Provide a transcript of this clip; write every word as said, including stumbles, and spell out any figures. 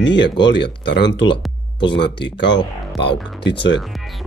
Nije Golijat tarantula, poznatiji kao pauk pticojed.